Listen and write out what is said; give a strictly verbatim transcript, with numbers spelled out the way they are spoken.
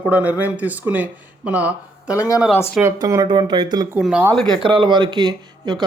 కూడా నిర్ణయం తీసుకుని మన తెలంగాణ రాష్ట్ర వ్యాప్తంగా ఉన్నటువంటి రైతులకు నాలుగు ఎకరాల వారికి ఈ యొక్క.